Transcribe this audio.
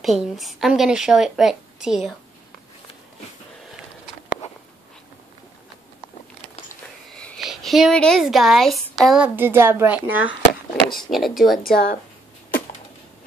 Philippines. I'm gonna show it right to you. Here it is, guys. I love the dub right now. I'm just gonna do a dub.